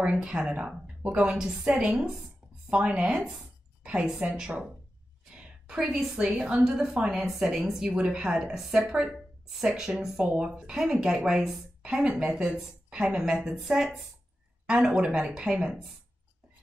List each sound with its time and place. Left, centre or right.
0.0 s a woman's voice: centre
1.7 s a woman's voice: right
5.3 s a sound: centre
5.8 s a woman's voice: centre
9.1 s a sound: centre
10.1 s a woman's voice: centre
13.6 s speech: centre
14.7 s a woman's voice: centre